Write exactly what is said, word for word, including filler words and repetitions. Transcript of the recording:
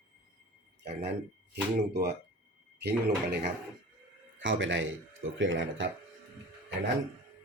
จากนั้นทิ้งลงตัว ทิ้งลงไปเลยครับ เข้าไปในตัวเครื่องแล้วนะครับ จากนั้น